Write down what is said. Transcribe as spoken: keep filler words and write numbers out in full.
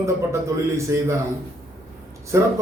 சம்பந்தப்பட்ட தொழிலை செய்தால் சிறப்பாக.